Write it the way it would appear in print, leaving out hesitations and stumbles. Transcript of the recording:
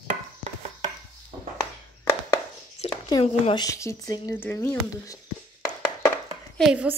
Será que tem algum Lost Kids ainda dormindo? Ei, você.